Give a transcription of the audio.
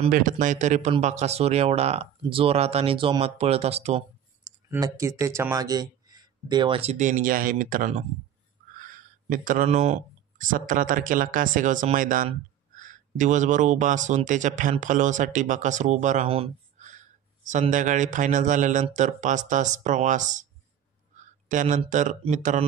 भेटत नाही तरी पण बकासूर एवढा जोरात आणि जोमात पळत असतो. नक्कीच त्याच्या मागे देवाची देणगी आहे मित्रांनो. मित्रांनो, 17 तारखेला कासेगावचं मैदान, दिवसभर उभा असून त्याच्या फॅन फॉलोअरसाठी बकासूर उभा राहून संध्याकाळी फायनल झाल्यानंतर 5 तास प्रवास, त्यानंतर मित्रांनो.